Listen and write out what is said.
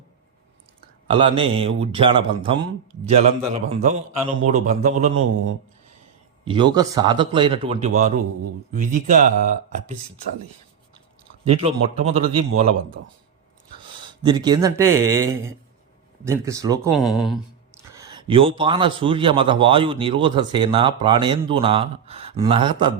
అలానే ఉద్యాన బంధం, జలంధర బంధం అను మూడు బంధములను యోగ సాధకులైనటువంటి వారు విధిగా అభ్యసించాలి. దీంట్లో మొట్టమొదటిది మూలబంధం. దీనికి ఏంటంటే, దీనికి శ్లోకం యోపాన సూర్య మద వాయు నిరోధ సేన ప్రాణేందున నహత.